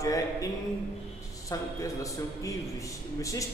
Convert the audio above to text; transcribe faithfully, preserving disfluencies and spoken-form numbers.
जो है इन संघ के सदस्यों की विशिष्ट।